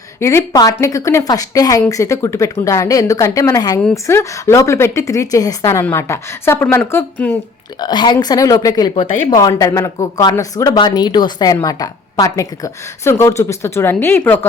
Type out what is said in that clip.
ఇది part neck నేను first hangings అయితే కుట్టి పెట్టుకుంటానండి. ఎందుకంటే మన హ్యాంగింగ్స్ లోపల పెట్టి త్రీ చేసేస్తానమాట. సో అప్పుడు మనకు హ్యాంగింగ్స్ అనేవి లోపలికి వెళ్ళిపోతాయి, బాగుంటుంది. మనకు కార్నర్స్ కూడా బాగా నీట్గా వస్తాయి అన్నమాట part neck. So ఇంకొకటి చూపిస్తా చూడండి. ఇప్పుడు ఒక